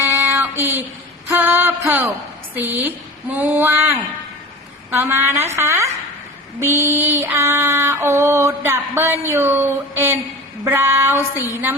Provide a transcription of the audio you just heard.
L E purple สีม่วง ต่อมานะคะ B R O W N brown สีน้ำ